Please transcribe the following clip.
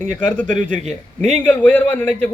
நீங்கள் கருத்து தெரிவிச்சிருக்கீங்க. நீங்கள் உயர்வாக நினைக்க.